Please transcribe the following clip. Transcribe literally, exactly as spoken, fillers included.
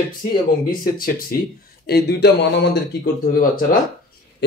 C এবং B ছেদ set C, এই দুইটা মান আমাদের কি করতে হবে বাচ্চারা?